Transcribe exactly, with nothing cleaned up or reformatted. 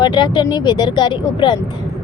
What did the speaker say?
કોન્ટ્રાક્ટરની બેદરકારી ઉપરાંત.